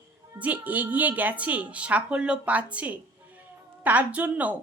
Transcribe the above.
যে এগিয়ে গেছে, সাফল্য পাচ্ছে, তার জন্য।